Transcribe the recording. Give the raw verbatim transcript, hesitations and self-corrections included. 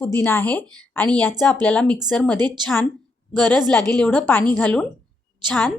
पुदिना आहे आणि याचं आपल्याला मिक्सरमध्ये छान गरज लागेल एवढं पाणी घालून छान.